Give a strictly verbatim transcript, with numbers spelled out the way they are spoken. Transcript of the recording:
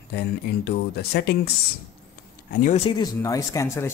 Then into the settings, and you will see this noise cancellation.